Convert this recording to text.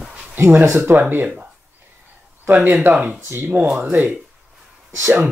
因为那是锻炼嘛，锻炼到你寂寞累，向。